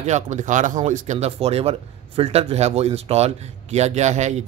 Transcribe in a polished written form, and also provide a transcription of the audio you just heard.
आगे आपको मैं दिखा रहा हूँ, इसके अंदर फॉरएवर फिल्टर जो है वो इंस्टॉल किया गया है। ये।